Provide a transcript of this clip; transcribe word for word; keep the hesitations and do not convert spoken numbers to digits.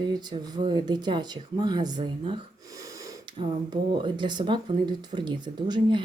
В дитячих магазинах, бо для собак вони йдуть тверді. Це дуже м'яке.